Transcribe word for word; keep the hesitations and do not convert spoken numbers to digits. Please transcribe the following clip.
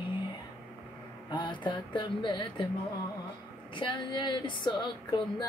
温めても帰り損。